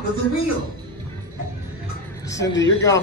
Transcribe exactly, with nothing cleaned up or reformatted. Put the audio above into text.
Of the wheel. Cindy, you're gone.